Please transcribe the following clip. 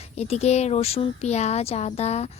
এদিকে রসুন, পেঁয়াজ, আদা।